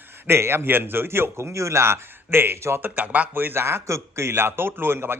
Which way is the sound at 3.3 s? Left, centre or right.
Right.